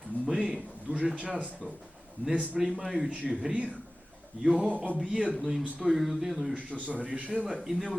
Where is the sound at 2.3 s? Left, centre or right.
Right.